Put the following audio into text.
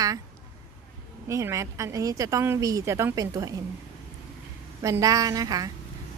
นี่เห็นไหมอันนี้จะต้อง V จะต้องเป็นตัว N แวนด้านะคะ